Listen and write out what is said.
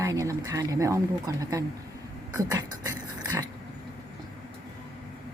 เนี่ยรำคาญเดี๋ยวแม่อ้อมดูก่อนละกัน คือขัดขัดขัด